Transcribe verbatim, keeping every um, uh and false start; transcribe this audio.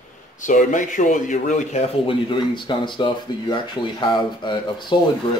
So make sure that you're really careful when you're doing this kind of stuff, that you actually have a, a solid grip.